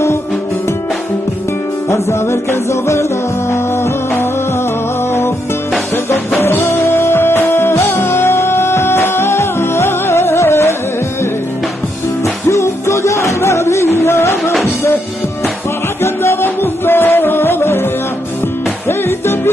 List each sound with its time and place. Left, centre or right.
1.9 s music: left
6.0 s music: left
12.4 s music: left
16.0 s music: left
16.4 s music: left
18.9 s music: left